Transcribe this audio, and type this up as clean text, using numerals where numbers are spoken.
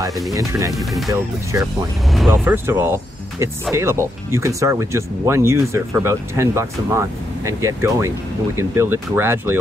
In the intranet you can build with SharePoint. Well, first of all, it's scalable. You can start with just one user for about 10 bucks a month and get going, and we can build it gradually.